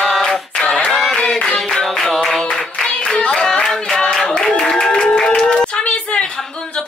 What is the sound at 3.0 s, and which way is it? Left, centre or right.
Clapping, left.